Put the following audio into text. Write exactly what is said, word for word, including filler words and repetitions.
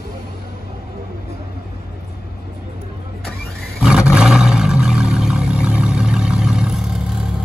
(no speech)